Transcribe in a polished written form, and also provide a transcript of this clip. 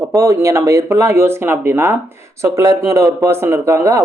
அப்போது இங்கே நம்ம எப்படிலாம் யோசிக்கணும் அப்படின்னா, ஸோ கிளர்க்குங்கிற ஒரு பர்சன் இருக்காங்க.